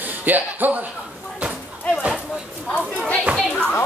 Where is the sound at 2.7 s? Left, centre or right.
Left.